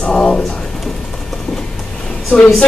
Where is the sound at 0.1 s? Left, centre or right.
Centre.